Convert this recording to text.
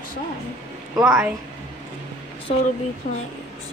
Song. Why? So it'll be playing.